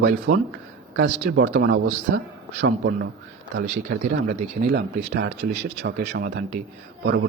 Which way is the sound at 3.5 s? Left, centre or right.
Right.